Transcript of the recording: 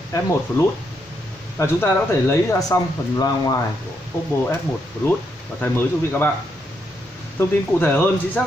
F1 Plus. Và chúng ta đã có thể lấy ra xong phần loa ngoài của Oppo F1 Plus và thay mới cho quý vị các bạn. Thông tin cụ thể hơn, chính xác.